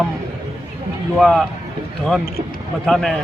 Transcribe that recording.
યુવા ધન બધાને.